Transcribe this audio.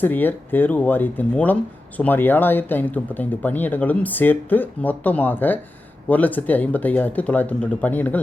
ஆசிரியர் தேர்வு வாரியத்தின் மூலம் சுமார் 7535 பணியிடங்களும் சேர்த்து மொத்தமாக 1,55,902 பணியிடங்கள்.